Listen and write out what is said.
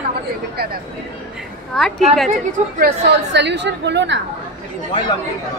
আমার টেবিলটা দেখো। আর ঠিক আছে, কিছু সলিউশন হলো না। সময় লাগবে।